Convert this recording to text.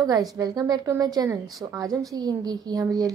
Guys, welcome back to my channel. So आज हम सीखेंगे कि हम रियल।